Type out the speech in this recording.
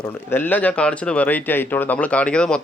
ഇതെല്ലാം ഞാൻ കാണിച്ചത് വെറൈറ്റി ഐറ്റമാണ്. നമ്മൾ കാണിക്കുന്നത്.